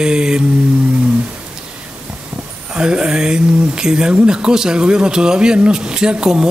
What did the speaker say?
Que en algunas cosas el gobierno todavía no se ha acomodado.